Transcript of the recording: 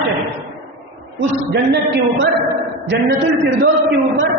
है। उस जन्नत के ऊपर, जन्नतुल फिरदौस के ऊपर।